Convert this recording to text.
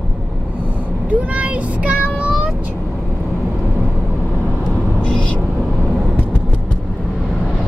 Dunajská loď.